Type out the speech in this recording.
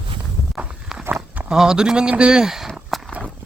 누림 형님들.